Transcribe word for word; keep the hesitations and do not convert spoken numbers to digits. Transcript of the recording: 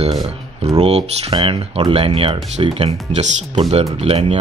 Uh, rope, strand or lanyard. So you can just put the lanyard.